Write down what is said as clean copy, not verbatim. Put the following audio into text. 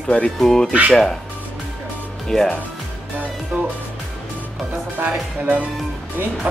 2003. Ya. Nah, untuk kok tertarik dalam ini?